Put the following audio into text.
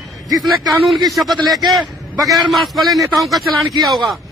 जिसने कानून की शपथ लेके बगैर मास्क वाले नेताओं का चालान किया होगा।